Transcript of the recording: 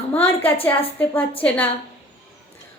আমার কাছে আসতে পারছে না।